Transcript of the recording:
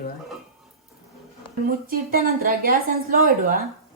ಮುಚ್ಚಿ ಇಟ್ಟ ನಂತರ ಗ್ಯಾಸನ್ನು ಸ್ಲೋ ಇಡುವ.